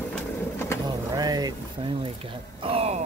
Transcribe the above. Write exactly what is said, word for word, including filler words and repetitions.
All right, finally got, oh!